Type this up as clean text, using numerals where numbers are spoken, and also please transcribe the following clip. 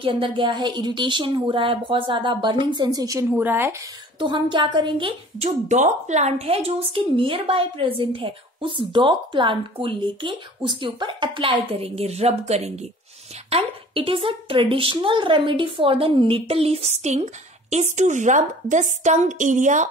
के अंदर गया है, इरिटेशन हो रहा है, बहुत ज्यादा बर्निंग सेंसेशन हो रहा है, तो हम क्या करेंगे, जो डॉग प्लांट है जो उसके near by present है उस डॉग प्लांट को लेके उसके ऊपर अप्लाई करेंगे, रब करेंगे। And it is a traditional remedy for the nettle leaf sting is to rub the stung area.